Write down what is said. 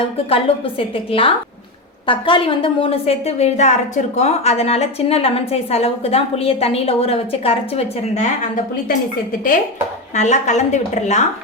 அளவுக்கு கல் உப்பு சேர்த்துக்கலாம். தக்காளி வந்து 3 சேர்த்து விழுதாக அரைச்சிருக்கோம். அதனால் சின்ன லெமன் சைஸ் அளவுக்கு தான் புளியை தண்ணியில் ஊற வச்சு கரைச்சி வச்சுருந்தேன். அந்த புளி தண்ணி சேர்த்துட்டு நல்லா கலந்து விட்டுடலாம்.